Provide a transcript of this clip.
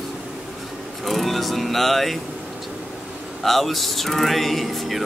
Cold as the night, I will stray if you